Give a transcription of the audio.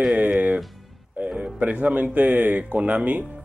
Precisamente Konami.